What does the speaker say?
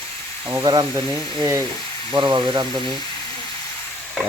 আমাকে রান্ধনি, এই বড় ভাবে রান্ধনি।